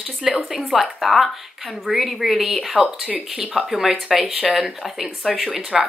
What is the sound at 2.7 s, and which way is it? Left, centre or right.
Speech, centre.